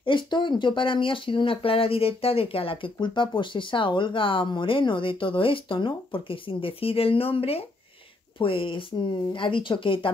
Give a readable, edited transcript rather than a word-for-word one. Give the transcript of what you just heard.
Esto yo para mí ha sido una clara directa de que a la que culpa pues es a Olga Moreno de todo esto, ¿no? Porque sin decir el nombre, pues ha dicho que